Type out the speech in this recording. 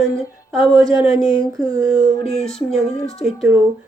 아버지 하나님 그 우리 심령이 될 수 있도록.